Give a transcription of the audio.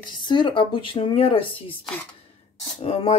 Сыр обычный у меня российский.